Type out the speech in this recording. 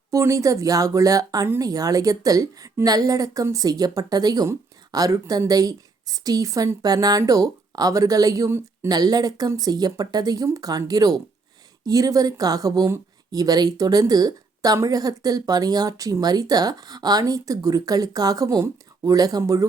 புனித வியாகுல அன்னை ஆலயத்தில் நல்லடக்கம் செய்யப்பட்டதையும் அருட்தந்தை ஸ்டீஃபன் பெர்னாண்டோ அவர்களையும் நல்லடக்கம் செய்யப்பட்டதையும் காண்கிறோம். இருவருக்காகவும் இவரை தொடர்ந்து தமிழகத்தில் பணியாற்றி மரித்த அனைத்து குருக்களுக்காகவும் உலகம்.